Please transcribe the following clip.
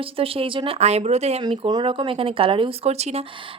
তো সেই জন্য আইব্রোতে আমি কোনো রকম এখানে কালার ইউজ করছি না।